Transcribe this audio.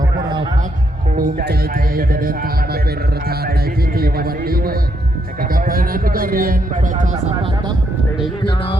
ของพวกเราพรรคภูมิใจไทยจะเดินทางมาเป็นประธานในพิธีในวันนี้ด้วยนะครับเพราะฉะนั้นก็เรียนประชาสัมพันธ์ครับถึงพี่น้อง